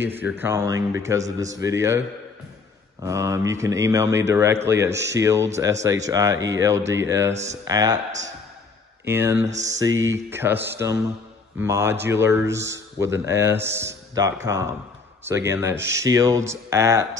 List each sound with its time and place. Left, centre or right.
0.0 s speech: centre
9.0 s speech: centre
9.5 s mantra: right
10.1 s speech: centre